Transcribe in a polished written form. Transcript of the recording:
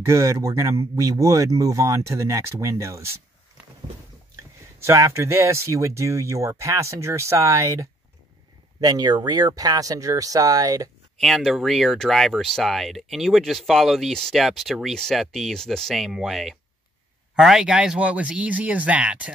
Good, we would move on to the next windows. So after this, you would do your passenger side, then your rear passenger side, and the rear driver's side. And you would just follow these steps to reset these the same way. All right, guys, well, it was easy as that.